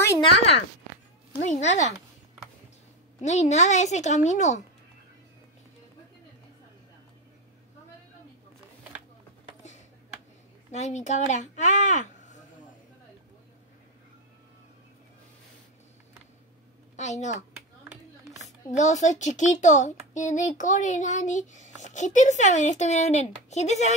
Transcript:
Hay nada. No hay nada. No hay nada en ese camino. Ay, mi cabra. ¡Ah! Ay, no. No, soy chiquito. Tiene core, nani. Gente no saben esto, miren, miren. Gente sabe.